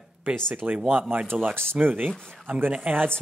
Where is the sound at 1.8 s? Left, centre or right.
Right.